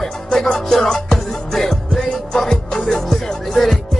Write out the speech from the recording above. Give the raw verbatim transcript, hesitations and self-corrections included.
Take my shirt off cause it's damn. They ain't fucking with this jam. They say they can't.